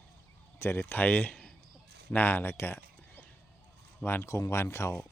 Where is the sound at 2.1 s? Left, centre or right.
Left.